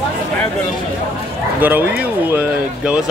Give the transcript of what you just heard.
جراوي والجوازه.